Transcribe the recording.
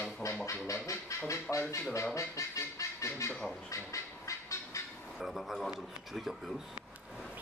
Falan bakıyorlardı. Kadın ailesiyle beraber hepsi geçmişte kalmış. Evet. Beraber hayvancılık, sütçülük yapıyoruz.